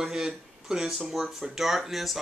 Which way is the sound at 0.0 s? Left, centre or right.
Centre.